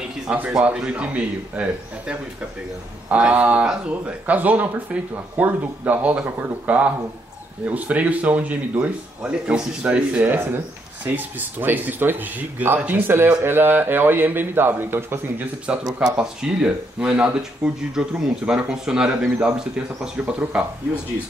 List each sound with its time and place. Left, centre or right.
0.3 s a man's voice: centre; by 15.4 s right
15.7 s a man's voice: centre
20.2 s a man's voice: centre